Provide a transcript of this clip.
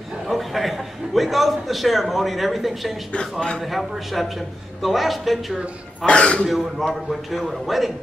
Okay, we go through the ceremony and everything seems to be fine. They have a reception. The last picture I would do, and Robert would too, at a wedding.